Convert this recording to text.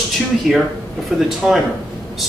Two here are for the timer.